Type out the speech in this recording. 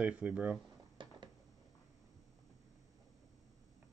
Safely, bro.